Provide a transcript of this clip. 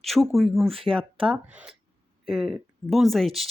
Çok uygun fiyatta bonsai.